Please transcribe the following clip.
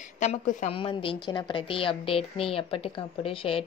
తమకు సంబంధించిన ప్రతి అప్డేట్స్ని ఎప్పటికప్పుడు షేర్.